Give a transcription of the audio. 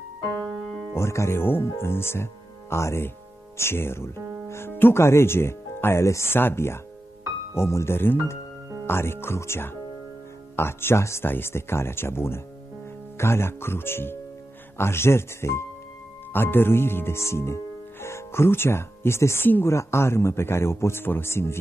Oricare om însă are cerul. Tu, ca rege, ai ales sabia. Omul de rând are crucea. Aceasta este calea cea bună, calea crucii, a jertfei, a dăruirii de sine. Crucea este singura armă pe care o poți folosi în viață.